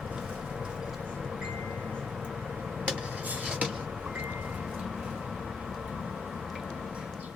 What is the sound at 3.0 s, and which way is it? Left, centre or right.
Vehicle, right.